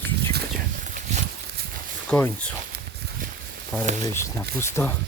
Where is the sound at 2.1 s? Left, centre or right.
Centre.